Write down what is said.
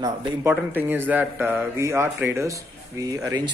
Now, the important thing is that we are traders. We arrange